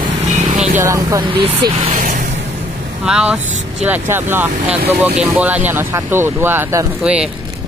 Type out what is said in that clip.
Ini jalan kondisi Maos Cilacap no. Ya, gue bawa gembolannya no, 1, 2, dan gue.